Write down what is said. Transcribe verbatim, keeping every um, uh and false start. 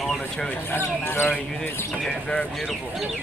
All the church. That's very unique and very beautiful.